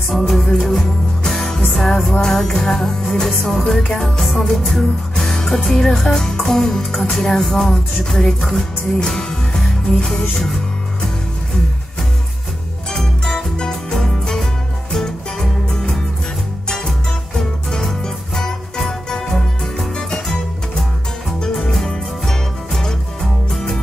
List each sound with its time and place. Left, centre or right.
0.2 s music: centre
1.6 s speech: centre
3.3 s music: centre
5.7 s speech: centre
9.2 s music: centre
13.6 s music: centre
13.9 s music: centre
21.4 s music: centre